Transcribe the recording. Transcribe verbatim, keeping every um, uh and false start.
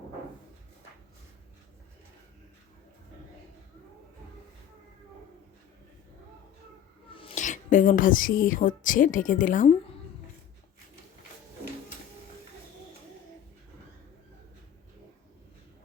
বেগুন ভাজি হচ্ছে, ঢেকে দিলাম।